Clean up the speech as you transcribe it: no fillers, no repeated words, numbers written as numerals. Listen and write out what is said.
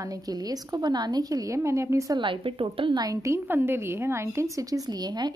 के लिए इसको बनाने के लिए मैंने अपनी सिलाई पे टोटल 19 फंदे लिए हैं, 19 स्टिचेस लिए हैं।